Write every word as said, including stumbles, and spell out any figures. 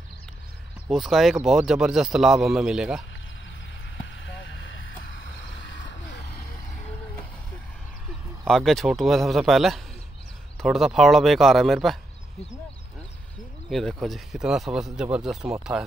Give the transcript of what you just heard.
उसका एक बहुत ज़बरदस्त लाभ हमें मिलेगा। आगे छोटू है सबसे पहले, थोड़ा सा फावड़ा बेकार है मेरे पे। ये देखो जी कितना सब ज़बरदस्त मोथा है।